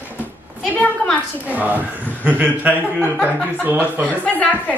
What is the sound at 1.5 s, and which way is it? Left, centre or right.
A woman's voice, right.